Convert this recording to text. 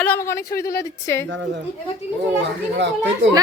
আমাকে অনেক ছবি তুলে দিচ্ছে।